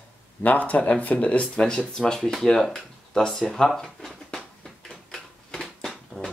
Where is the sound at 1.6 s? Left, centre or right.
Centre.